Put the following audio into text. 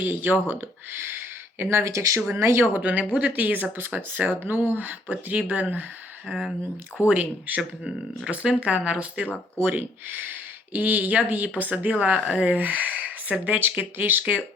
Ягоду. І навіть якщо ви на ягоду не будете її запускати, все одно потрібен корінь, щоб рослинка наростила корінь. І я б її посадила сердечки трішки.